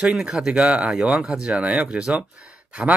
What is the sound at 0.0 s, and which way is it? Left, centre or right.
Speech, centre.